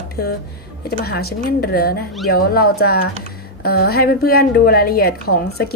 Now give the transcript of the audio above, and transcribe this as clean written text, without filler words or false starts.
เธอจะมาหาฉันงั้นเหรอนะ เดี๋ยวเราจะให้เพื่อนๆดูรายละเอียดของสกิ